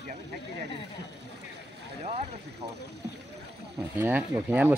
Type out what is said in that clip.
แห ลูกแหบ่